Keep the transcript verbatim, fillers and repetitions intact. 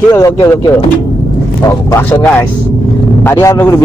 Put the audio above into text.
Gokil, gokil, gokil. Oh, klakson guys. Tadi kan gue udah.